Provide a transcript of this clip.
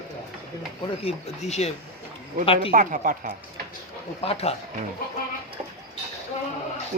ওটা কি দিশে? ওটা পাঠা, পাঠা। ও পাঠা। হুম।